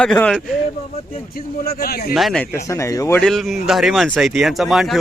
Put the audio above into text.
बाबा, त्यांचीच मुलाखत घ्या. नाही नाही, तसं नाही. वडील धारी माणसं आहे ती, यांचा मान ठेव.